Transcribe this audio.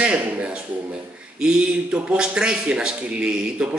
Ας πούμε, ή το πώς τρέχει ένα σκυλί, ή το πώς